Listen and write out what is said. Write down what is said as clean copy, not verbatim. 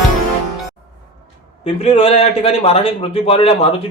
पिंपरी रोहिला या ठिकाणी मारहाणीत मृत्यू पावलेल्या मारुती.